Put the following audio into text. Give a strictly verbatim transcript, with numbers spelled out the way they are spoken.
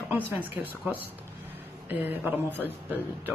Om svensk hälsokost, eh, vad de har för utbud.